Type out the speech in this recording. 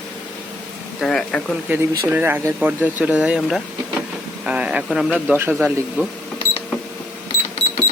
তা এখন ক্যালিব্রেশনের আগের পর্যায়ে চলে যাই আমরা। এখন আমরা 10,000 লিখব।